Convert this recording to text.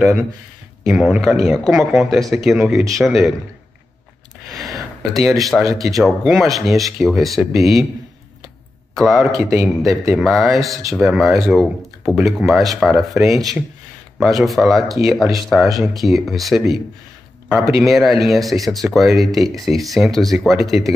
Entrando em uma única linha, como acontece aqui no Rio de Janeiro. Eu tenho a listagem aqui de algumas linhas que eu recebi. Claro que deve ter mais, se tiver mais eu publico mais para frente, mas vou falar aqui a listagem que eu recebi. A primeira linha 643.